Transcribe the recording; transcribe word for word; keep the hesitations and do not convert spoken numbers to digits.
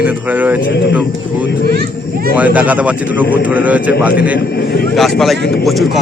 ধরে রয়েছে দুটো ভূত, তোমাদের দেখাতে পাচ্ছি দুটো ভূত ধরে রয়েছে বালতিনে। গাছপালায় কিন্তু প্রচুর।